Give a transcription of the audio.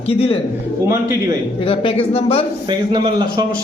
কি দিলেন? Oman teddy ভাই। এটা package number? Package number.